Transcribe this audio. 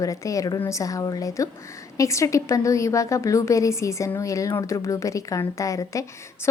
ಬರುತ್ತೆ, ಎರಡೂ ಸಹ ಒಳ್ಳೆಯದು. ನೆಕ್ಸ್ಟ್ ಟಿಪ್ ಬಂದು, ಇವಾಗ ಬ್ಲೂಬೆರಿ ಸೀಸನ್ನು, ಎಲ್ಲಿ ನೋಡಿದ್ರು ಬ್ಲೂಬೆರಿ ಕಾಣ್ತಾ ಇರುತ್ತೆ. ಸೊ